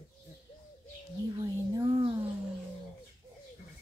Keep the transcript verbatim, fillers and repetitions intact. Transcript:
Muy bueno.